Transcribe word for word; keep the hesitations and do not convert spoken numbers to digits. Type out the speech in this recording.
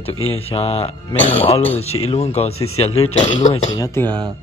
Tụi yên sao mấy mà luôn chỉ luôn có xì xì lưỡi chạy luôn chỉ nhớ từ.